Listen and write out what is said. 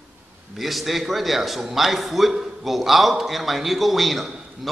Mistake right there. So my foot go out and my knee go in.